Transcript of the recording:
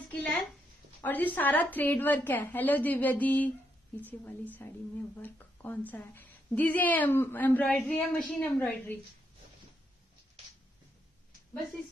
इसकी लेंथ और ये सारा थ्रेड वर्क है। हेलो दिव्या दी, पीछे वाली साड़ी में वर्क कौन सा है? दी एम्ब्रॉयडरी है, मशीन एम्ब्रॉयडरी। बस।